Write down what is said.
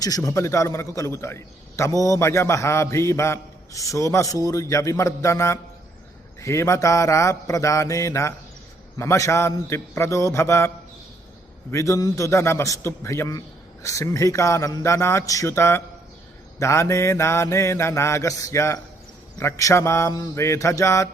శుభ ఫలితాలు మనకు కలుగుతాయి. తమోమయ మహాభీమ సోమసూర్య విమర్దన హేమతారా ప్రదానేన మమ శాంతి ప్రదో భవ. విదుంతుద నమస్తుభ్యం సింహికానందనాచ్యుత దానేనానేన నాగస్య రక్ష మాం వేధజాత్.